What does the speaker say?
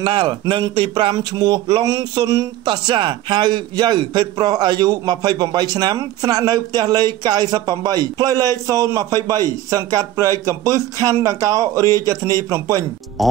ដាល និងទី5ឈ្មោះឡុងស៊ុនតាសាហៅយ៉ៅ ភេទប្រុស អាយុ28ឆ្នាំ ស្នាក់នៅផ្ទះលេខ98 ផ្លូវលេខ023 សង្កាត់ព្រែកកំពឹស ខណ្ឌដង្កោ រាជធានីភ្នំពេញ។